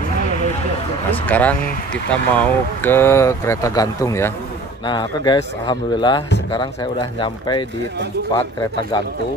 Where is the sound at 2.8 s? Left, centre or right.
Centre.